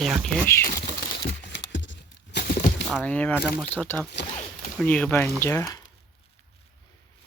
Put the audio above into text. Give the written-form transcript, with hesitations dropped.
Jakieś. Ale nie wiadomo, co tam u nich będzie.